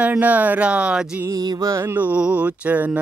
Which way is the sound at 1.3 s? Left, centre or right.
Right.